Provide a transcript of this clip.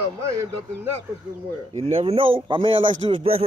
I might end up in Napa somewhere. You never know. My man likes to do his breakfast.